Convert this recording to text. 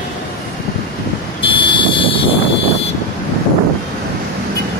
(no speech)